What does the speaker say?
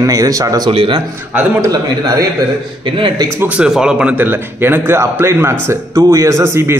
என்ன ஏதுன்னு ஷார்ட்டாக சொல்லிடுறேன். அது மட்டும் இல்லாமல் என்கிட்ட நிறைய பேர் என்னென்ன text books follow பண்ண தெரியல. எனக்கு அப்ளைட் மேக்ஸ் 2 இயர்ஸாக சிபிஎஸ்சி.